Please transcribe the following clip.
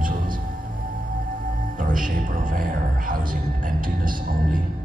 Nor a shaper of air housing emptiness only.